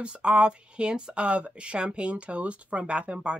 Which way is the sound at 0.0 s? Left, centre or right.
Right.